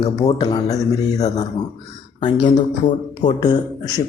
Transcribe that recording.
அங்கே போட்டெல்லாம் இல்லை, இதுமாரி இதாக தான் இருக்கும். அங்கே வந்து போட்டு ஷிப்.